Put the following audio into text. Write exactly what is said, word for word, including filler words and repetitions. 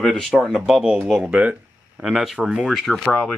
It is starting to bubble a little bit, and that's for moisture probably.